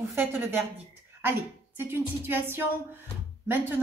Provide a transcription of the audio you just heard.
Vous faites le verdict. Allez, c'est une situation maintenant.